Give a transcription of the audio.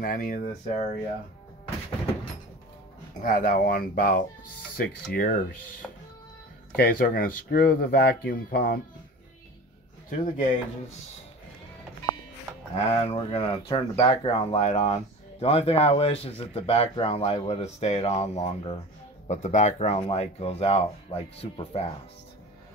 Any of this area. I've had that one about 6 years. Okay, so we're going to screw the vacuum pump to the gauges, and we're going to turn the background light on. The only thing I wish is that the background light would have stayed on longer, but the background light goes out like super fast.